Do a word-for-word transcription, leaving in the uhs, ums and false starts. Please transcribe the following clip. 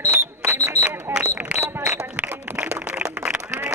M L A of Husnabad constituency.